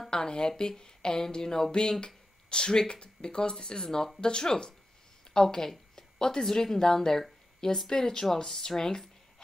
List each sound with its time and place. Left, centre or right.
0.1 s speech: left
1.7 s a woman's voice: left